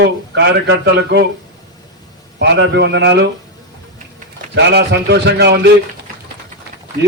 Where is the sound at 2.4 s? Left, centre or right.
Right.